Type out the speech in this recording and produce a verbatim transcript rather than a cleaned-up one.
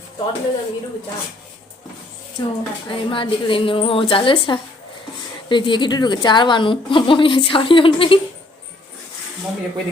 જો, અહીં મારી દીકરીનું ચાલે છે. રીતિએ કીધું હતું કે ચારવાનું, મમ્મીએ ચાર્યો નહીં. મમ્મીએ કોઈ.